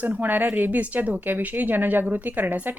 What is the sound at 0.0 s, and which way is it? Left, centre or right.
A woman's voice, right.